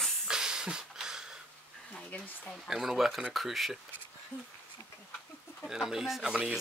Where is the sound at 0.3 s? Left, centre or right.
Centre.